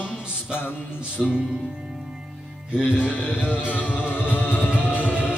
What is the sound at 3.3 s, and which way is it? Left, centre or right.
Music, right.